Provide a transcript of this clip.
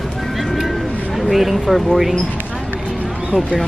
Waiting for boarding. Hope we're not.